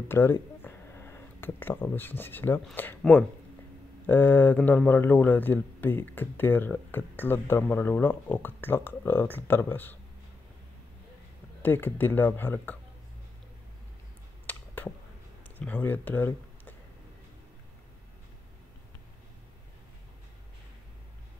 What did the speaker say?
الدراري كتطلق باش نسيت لها. المهم قلنا المرة الأولى ديال P كدير كتطلق المرة الأولى وكتطلق ثلاث ضربات. T كدير لها بحال هكا. سمحوا لي الدراري.